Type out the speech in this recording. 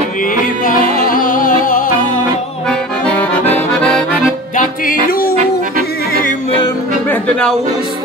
Da ti ljubim medna usta.